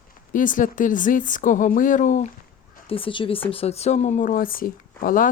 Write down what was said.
Після Тильзитського миру в 1807 році палац